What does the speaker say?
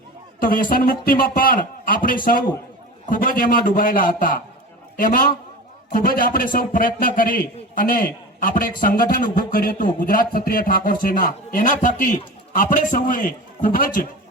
તો વ્યસન મુક્તિમાં પણ આપણે સૌ ખૂબ જ એમાં ડૂબાયેલા હતા. એમાં ખૂબ જ આપણે સૌ પ્રયત્ન કરી અને આપણે એક સંગઠન ઊભું કર્યું હતું, ગુજરાત ક્ષત્રિય ઠાકોર સેના. એના થકી આપણે સૌએ ખૂબ જ